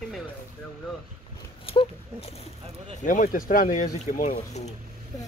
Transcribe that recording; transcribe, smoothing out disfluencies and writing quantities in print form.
Nemojte strane jezike, molim vas.